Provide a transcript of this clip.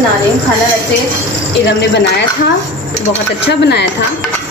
बना रही हूँ खाना। वैसे इरम ने बनाया था, बहुत अच्छा बनाया था।